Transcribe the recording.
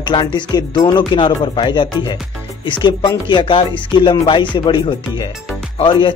Atlantis के दोनों किनारों पर पाई जाती है। इसके पंख की आकार इसकी लंबाई से बड़ी होती है और यह